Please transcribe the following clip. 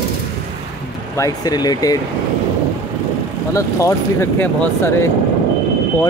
Bike से related, मतलब thoughts लिख रखे हैं बहुत सारे।